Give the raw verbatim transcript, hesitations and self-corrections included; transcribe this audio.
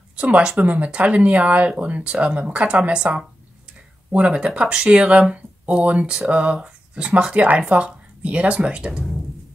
Zum Beispiel mit dem Metalllineal und äh, mit dem Cuttermesser oder mit der Pappschere. Und äh, das macht ihr einfach, wie ihr das möchtet.